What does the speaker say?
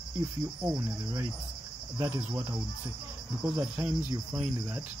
If you own the rights, that is what I would say. Because at times you find that